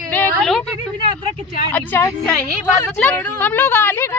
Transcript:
देख लो। बिना अदरक के चाय। अच्छा सही बात, मतलब हम लोग आधे।